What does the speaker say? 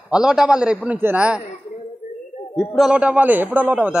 అలవాటు అవ్వాలి రా ఇప్పటి నుంచేనా? ఇప్పుడు అలవాటు అవ్వాలి, ఎప్పుడు అలవాటు అవుతారు?